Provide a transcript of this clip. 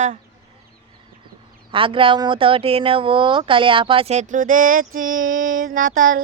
అగ్రముతోటి నువ్వు కలియాప చెట్లు తెచ్చి నా తల్లి.